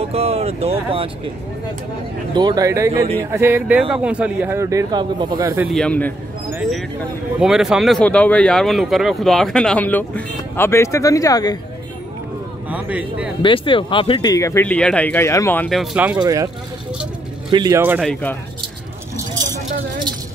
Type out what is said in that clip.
का और 2 5 के। दो ढाई ढाई के लिए। अच्छा, एक डेढ़ का कौन सा लिया है? डेढ़ का आपके पापा का ऐसे लिया हमने। नहीं, डेढ़ का नहीं। वो मेरे सामने सौदा हुआ है यार, वो नुकर में, खुदा का नाम लो। आप बेचते तो नहीं जाके? हाँ, बेचते हैं। बेचते हो? हाँ, फिर ठीक है, फिर लिया ढाई का यार, मानते हैं। सलाम करो यार, फिर लिया होगा ढाई का।